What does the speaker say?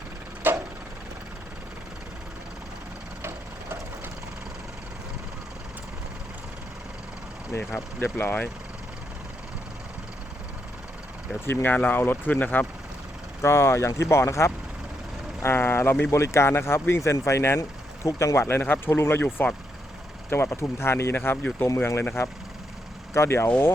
นี่ครับเรียบร้อย เดี๋ยวทีมงานเราเอารถขึ้นนะครับ ก็อย่างที่บอกนะครับ เรามีบริการนะครับ วิ่งเซ็นไฟแนนซ์ทุกจังหวัดเลยนะครับ โชว์รูมเราอยู่ฟอร์ด จังหวัดปทุมธานีนะครับ อยู่ตัวเมืองเลยนะครับ ก็เดี๋ยว